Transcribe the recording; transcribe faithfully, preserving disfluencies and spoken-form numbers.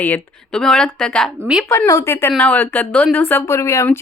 आहेत. तुम्ही ओळखता का? मी पण नव्हते त्यांना ओळखत. दोन दिवसापूर्वी आमची.